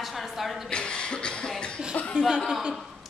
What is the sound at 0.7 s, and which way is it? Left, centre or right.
Cough, centre.